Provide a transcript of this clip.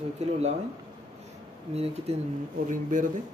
De que lo laven, miren que tiene un O-ring verde.